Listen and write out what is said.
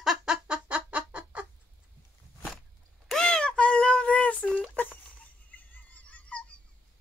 I love this.